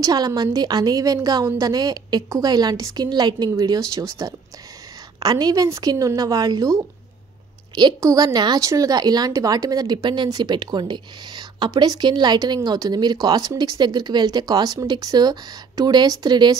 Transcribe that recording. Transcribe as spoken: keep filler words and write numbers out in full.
చాలామంది అన్ఈవెన్గా ఉందనే ఎక్కువగా ఇలాంటి skin lightening videos చూస్తారు. అన్ఈవెన్ స్కిన్ ఉన్న వాళ్ళు ఎక్కువగా న్యాచురల్గా ఇలాంటి వాటి మీద డిపెండెన్సీ పెట్టుకోండి, అప్పుడే స్కిన్ లైటనింగ్ అవుతుంది. మీరు కాస్మెటిక్స్ దగ్గరికి వెళ్తే cosmetics two days three days.